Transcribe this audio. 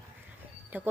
Cov kua